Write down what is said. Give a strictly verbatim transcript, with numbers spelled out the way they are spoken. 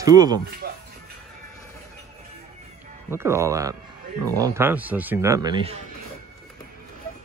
Two of them. Look at all that. Been a long time since I've seen that many.